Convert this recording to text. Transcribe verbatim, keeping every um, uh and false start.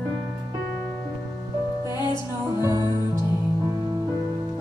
There's no hurting.